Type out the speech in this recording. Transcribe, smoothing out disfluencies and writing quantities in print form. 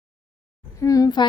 Fine.